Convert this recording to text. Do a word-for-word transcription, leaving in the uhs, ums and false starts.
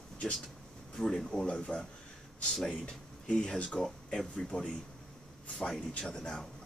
Just brilliant all over Slade. He has got everybody fighting each other now.